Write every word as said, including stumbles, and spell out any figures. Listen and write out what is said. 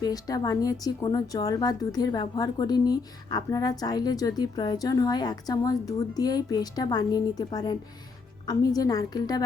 পেস্টটা বানিয়েছি, কোনো জল বা দুধের ব্যবহার করিনি। আপনারা চাইলে যদি প্রয়োজন হয় এক চামচ দুধ দিয়ে এই পেস্টটা বানিয়ে নিতে পারেন। আমি যে নারকেলটা।